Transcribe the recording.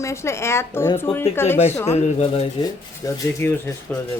আসলে এত চুড়ির প্রত্যেকটা 22 কালেকশন। ক্যারেটের বালা, এই যে যা দেখিয়েও শেষ করা যাবে।